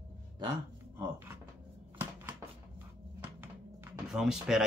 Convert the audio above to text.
Tá? Ó. E vamos esperar.